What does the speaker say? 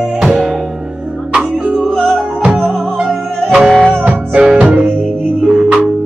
You are royalty.